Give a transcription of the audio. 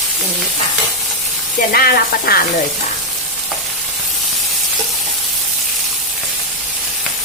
อย่างนี้ค่ะ จะน่ารับประทานเลยค่ะ